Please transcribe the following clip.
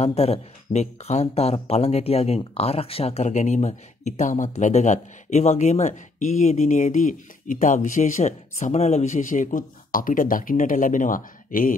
අන්තර මේ කාන්තාර පළඟැටියාගෙන් ආරක්ෂා කර ගැනීම ඉතාමත් වැදගත්. ඒ වගේම ඊයේ දිනේදී ඉතා විශේෂ සමනල විශේෂයකුත් අපිට දකින්නට ලැබෙනවා. ඒ.